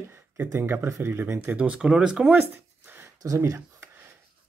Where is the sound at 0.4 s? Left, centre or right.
Right; by 2.3 s centre.